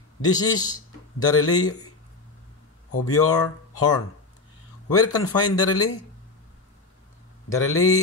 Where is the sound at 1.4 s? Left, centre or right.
Left.